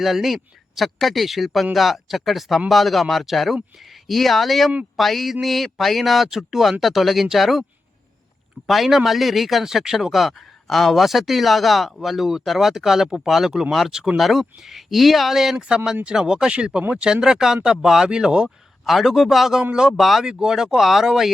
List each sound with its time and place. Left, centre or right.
0.0 s speech: centre
8.6 s speech: centre
14.2 s speech: centre
15.5 s speech: right
18.0 s speech: right
18.4 s speech: centre
19.5 s speech: right
20.0 s speech: centre
20.2 s speech: centre